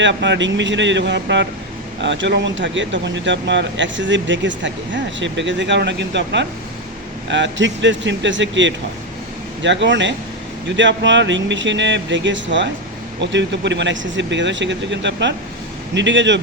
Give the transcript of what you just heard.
আপনার রিং মেশিনে যখন আপনার চলমান থাকে, তখন যদি আপনার এক্সেসিভ ব্রেকেজ থাকে, হ্যাঁ, সেই ব্রেকেজের কারণে কিন্তু আপনার thick place thin প্লেসে ক্রিয়েট হয়। যার কারণে যদি আপনার রিং মেশিনে ব্রেকেজ হয়, অতিরিক্ত পরিমাণে এক্সেসিভ ব্রেকেজ হয়, সেক্ষেত্রে কিন্তু আপনার নিডিংয়ে।